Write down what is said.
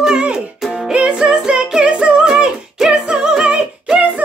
Away. It's just a kiss away, kiss away, kiss.